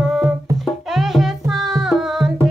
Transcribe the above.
एहसान।